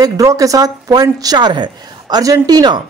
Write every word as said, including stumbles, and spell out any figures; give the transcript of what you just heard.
एक ड्रॉ के साथ पॉइंट चार है। अर्जेंटीना।